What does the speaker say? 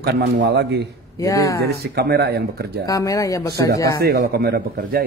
Bukan manual lagi. Ya. Jadi si kamera yang bekerja. Kamera yang bekerja. Sudah pasti kalau kamera bekerja.